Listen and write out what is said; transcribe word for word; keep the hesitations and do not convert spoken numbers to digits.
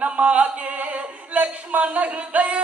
മാകെ ലക്ഷ്മണ ഹൃദയ.